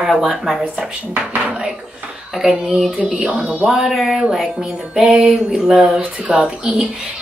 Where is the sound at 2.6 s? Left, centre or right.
Centre.